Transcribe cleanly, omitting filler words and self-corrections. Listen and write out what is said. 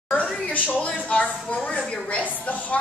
Further your shoulders are forward of your wrists, the harder.